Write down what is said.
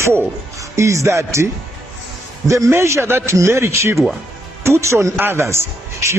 Four is that the measure that Mary Chirwa puts on others, she